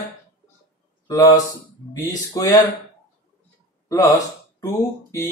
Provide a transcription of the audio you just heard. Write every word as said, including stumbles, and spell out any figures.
Plus b square plus two p.